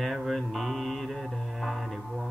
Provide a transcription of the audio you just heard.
Never needed anyone.